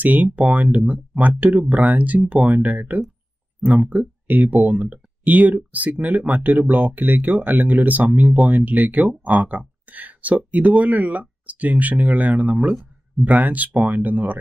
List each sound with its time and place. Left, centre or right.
0.0 s speech: right